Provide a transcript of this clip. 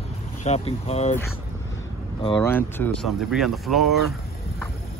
Shopping carts. Ran to some debris on the floor.